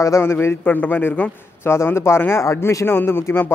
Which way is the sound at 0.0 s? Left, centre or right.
Left.